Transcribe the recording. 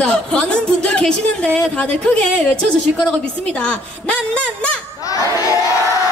많은 분들 계시는데 다들 크게 외쳐주실 거라고 믿습니다. 난난나!